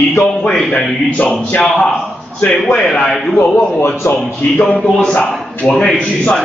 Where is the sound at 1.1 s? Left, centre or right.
Left.